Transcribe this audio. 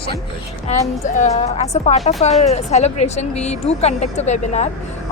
And as a part of our celebration, we do conduct a webinar.